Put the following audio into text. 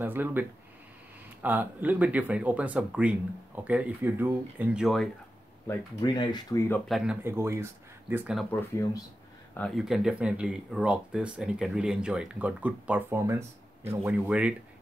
Smells a little bit different. It opens up green. Okay, if you do enjoy like Green Irish Tweed or Platinum Egoiste, this kind of perfumes, you can definitely rock this and you can really enjoy it. Got good performance, you know, when you wear it.